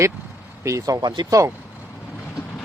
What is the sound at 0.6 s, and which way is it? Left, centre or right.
Speech, right.